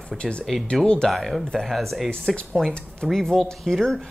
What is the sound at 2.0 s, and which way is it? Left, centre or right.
Speech, centre.